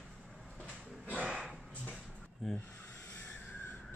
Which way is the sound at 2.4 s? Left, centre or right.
Centre.